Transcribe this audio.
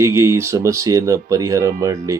ಹೇಗೆ ಈ ಸಮಸ್ಯೆಯನ್ನ ಪರಿಹಾರ ಮಾಡಲಿ?